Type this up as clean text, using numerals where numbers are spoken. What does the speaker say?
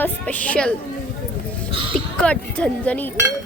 Special तिखट झणझणीत.